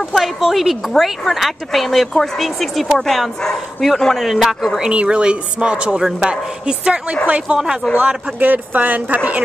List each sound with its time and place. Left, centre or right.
0.1 s speech: centre
4.9 s a woman's voice: right
8.4 s speech: right